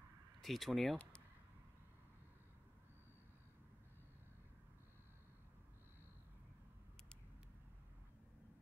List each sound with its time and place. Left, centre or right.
0.4 s speech: centre